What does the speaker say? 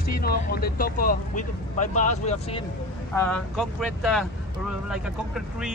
Seen on the top by bus, we have seen concrete, like a concrete tree.